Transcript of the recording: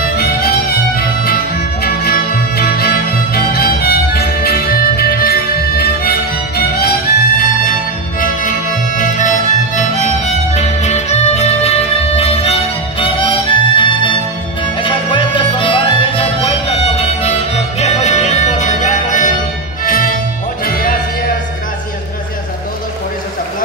Esas vueltas, compadre, esas vueltas como en los viejos tiempos allá con el... Muchas gracias, gracias, gracias a todos por esos aplausos.